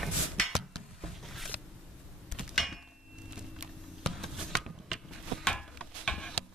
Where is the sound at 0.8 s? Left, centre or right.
Centre.